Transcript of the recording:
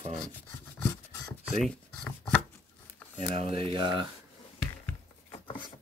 Phone. See? You know, they